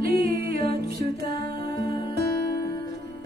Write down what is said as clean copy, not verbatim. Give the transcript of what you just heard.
להיות פשוטה.